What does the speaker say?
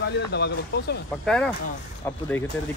वाली दवा के पक्का उसे। पक्का है ना? हाँ। अब तो देखे तेरे।